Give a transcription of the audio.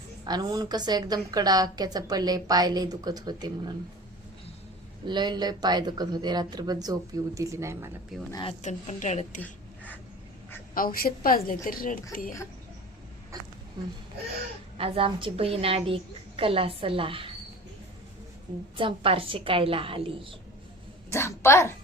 आणि ऊन कसं एकदम कडाक्याचं पडलंय, पाय लय दुखत होते म्हणून लय लय पाय दुखत होते. रात्रभर झोप येऊ दिली नाही मला पिऊन. आतून पण रडते, औषध पाजले तरी रडते. आज आमची बहीण आली कलासला, जंपार शिकायला आली. झंपार.